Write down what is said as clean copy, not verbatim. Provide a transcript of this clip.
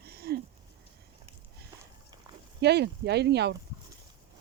Yayılın, yayılın yavrum.